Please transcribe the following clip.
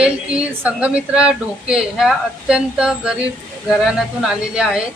की संघमित्रा ढोके ह्या अत्यंत गरीब घराण्यातून आलेल्या आहेत.